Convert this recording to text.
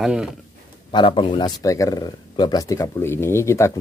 Para pengguna speaker 1230 ini kita